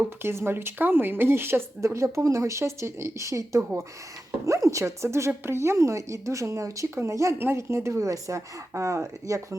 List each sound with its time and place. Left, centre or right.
0.2 s speech: right